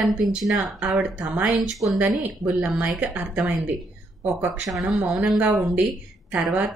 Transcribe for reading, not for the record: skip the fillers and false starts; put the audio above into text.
అనిపించినా ఆవిడ తమాయించుకుందని బుల్లమ్మాయికి అర్థమైంది. ఒక క్షణం మౌనంగా ఉండి తర్వాత.